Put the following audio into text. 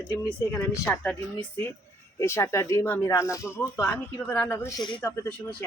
ডিম নিচ্ছি, এখানে আমি 7টা ডিম নিচ্ছি। এই 7টা ডিম আমি রান্না করব। তো আমি কিভাবে রান্না করি সেটাই তো আপনাদের সঙ্গে।